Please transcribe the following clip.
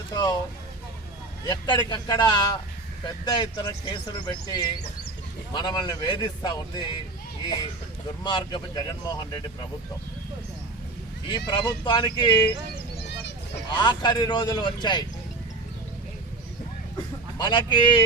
ఎక్కడికక్కడ పెద్ద ఎత్తున కేసులు పెట్టి మనల్ని వేధిస్తూ ఉంది ఈ దుర్మార్గపు జగన్మోహన్ రెడ్డి ప్రభుత్వం. ఈ ప్రభుత్వానికి ఆఖరి రోజులు వచ్చాయి. మనకి.